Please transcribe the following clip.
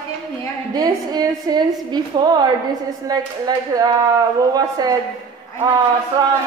Came here. This is since before. This is like Wowa said, from.